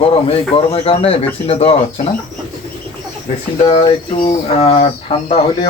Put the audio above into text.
গরম, এই গরমের কারণে ভ্যাকসিনটা দেওয়া হচ্ছে না। ভ্যাকসিনটা একটু ঠান্ডা হলে।